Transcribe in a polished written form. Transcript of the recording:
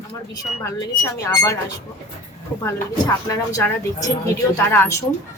আমার ভীষণ ভালো লেগেছে, আমি আবার আসবো, খুব ভালো লেগেছে। আপনারাও যারা দেখছেন ভিডিও তারা আসুন।